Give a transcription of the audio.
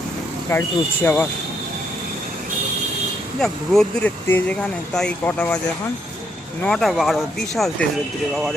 গাড়িতে উঠছি আবার। যাক, রোদ্দুরের তেজ এখানে। তাই কটা বাজে এখন? 9টা 12। বিশাল তেজ রোদ্দুরে বাবা।